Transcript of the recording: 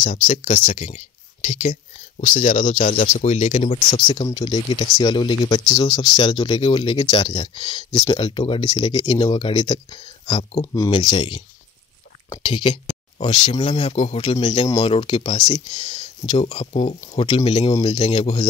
हिसाब से कर सकेंगे, ठीक है। उससे ज़्यादा तो चार्ज आपसे कोई लेगा नहीं, बट सबसे कम जो लेगी टैक्सी वाले वो लेगी 2500, सबसे ज़्यादा जो लेगी वो लेगी 4000, जिसमें अल्टो गाड़ी से लेके इनोवा गाड़ी तक आपको मिल जाएगी, ठीक है। और शिमला में आपको होटल मिल जाएंगे मॉल रोड के पास ही, जो आपको होटल मिलेंगे वो मिल जाएंगे आपको।